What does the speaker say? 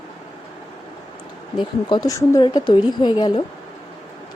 দেখুন কত সুন্দর এটা তৈরি হয়ে গেল।